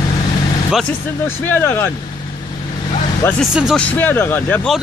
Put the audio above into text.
Was ist denn so schwer daran? Was ist denn so schwer daran? Der braucht